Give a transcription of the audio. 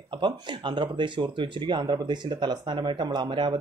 അപ്പം ആന്ധ്രാപ്രദേശ് ഓർത്ത് വെച്ചിരിക്കുക. ആന്ധ്രാപ്രദേശിന്റെ തലസ്ഥാനമായിട്ട് നമ്മൾ അമരാവതി.